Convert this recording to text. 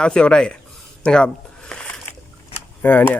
เสียวได้ นะครับ เนี่ย